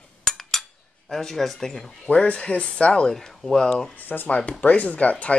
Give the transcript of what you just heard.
I know what you guys are thinking. Where's his salad? Well, since my braces got tight.